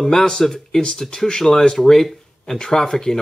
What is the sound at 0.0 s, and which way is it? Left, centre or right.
Speech, centre.